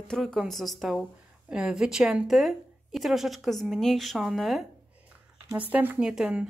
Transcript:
Trójkąt został wycięty i troszeczkę zmniejszony. Następnie ten